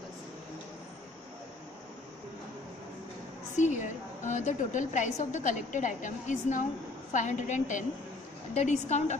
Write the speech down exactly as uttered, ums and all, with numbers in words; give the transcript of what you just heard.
See here, uh, the total price of the collected item is now five hundred and ten. The discount.